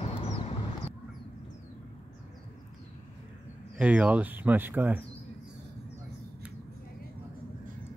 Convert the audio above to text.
Hey y'all, this is my sky.